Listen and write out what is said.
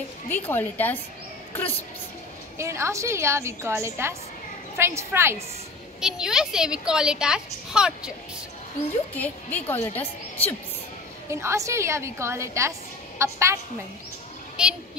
We call it as crisps. In Australia, we call it as French fries. In USA, we call it as hot chips. In UK, we call it as chips. In Australia, we call it as apartment. In